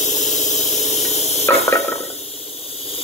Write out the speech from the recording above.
(no speech)